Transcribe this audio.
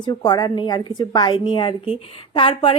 কিছু করার নেই, আর কিছু পাইনি আর কি। তারপরে।